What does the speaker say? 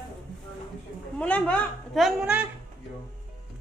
Mulai, Mbak. Dan mulai. Yo.